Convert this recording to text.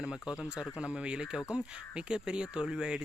நம்ம கௌதம் சாருக்கும் நம்ம இலக்கியாவுக்கும் மிகப்பெரிய தோல்வி ஆயிடுச்சு.